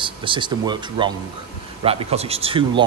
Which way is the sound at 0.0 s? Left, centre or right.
Centre.